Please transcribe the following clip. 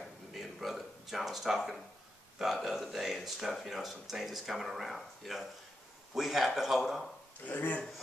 Me and Brother John was talking about the other day and stuff, you know, some things that's coming around. You know, we have to hold on. Amen.